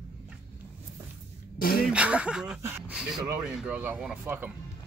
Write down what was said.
It ain't work, bro. Nickelodeon girls, I want to fuck them.